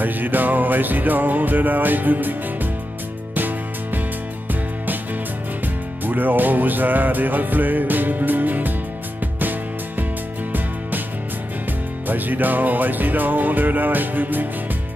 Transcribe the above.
Résident, résident de la République, où le rose a des reflets bleus. Résident, résident de la République.